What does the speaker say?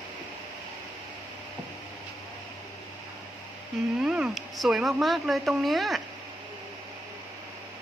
สวยมากๆเลยตรงเนี้ย